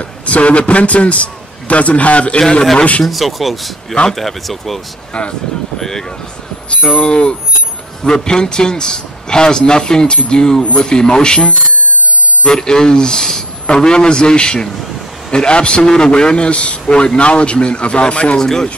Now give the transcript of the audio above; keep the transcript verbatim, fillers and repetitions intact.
So repentance doesn't have any You have to have it emotion. so close. You Huh? have to have it so close. There you go. So repentance has nothing to do with emotion. It is a realization, an absolute awareness or acknowledgement of our That mic is good. fallen nature.